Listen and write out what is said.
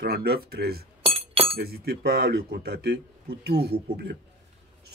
39 13. N'hésitez pas à le contacter pour tous vos problèmes.